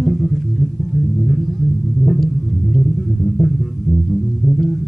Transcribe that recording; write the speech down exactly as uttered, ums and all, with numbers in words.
(no speech)